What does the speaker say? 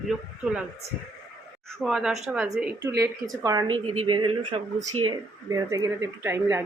বিরক্ত লাগছে। 10:15 বাজে, একটু লেট, কিছু করার নেই। দিদি বেরোলো সব গুছিয়ে, বেরোতে গেলে তো একটু টাইম লাগে।